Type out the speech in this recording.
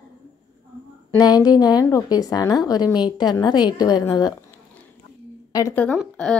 99 റുപ്പീസാണ് ഒരു മീറ്ററിന് റേറ്റ് വരുന്നത്. അടുത്തതും.